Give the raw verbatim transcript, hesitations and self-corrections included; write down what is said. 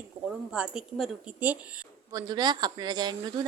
গরম ভাতে কিংবা রুটিতে। বন্ধুরা, আপনারা যারা নতুন।